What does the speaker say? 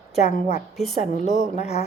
จังหวัดพิษณุโลกนะคะ